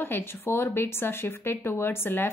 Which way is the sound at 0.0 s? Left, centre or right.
Left.